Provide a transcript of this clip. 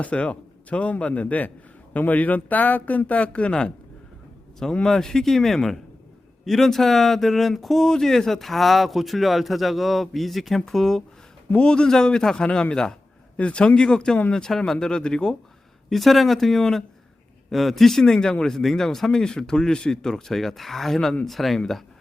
봤어요. 처음 봤는데 정말 이런 따끈따끈한 정말 희귀 매물, 이런 차들은 코지에서 다 고출력 알터 작업, 이지캠프 모든 작업이 다 가능합니다. 그래서 전기 걱정 없는 차를 만들어 드리고, 이 차량 같은 경우는 DC 냉장고에서 냉장고 360을 돌릴 수 있도록 저희가 다 해놓은 차량입니다.